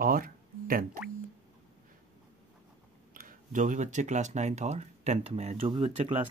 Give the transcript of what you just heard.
और 10th, जो भी बच्चे क्लास 9th और 10th में हैं, जो भी बच्चे क्लास